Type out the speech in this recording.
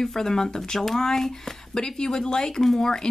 For the month of July. But if you would like more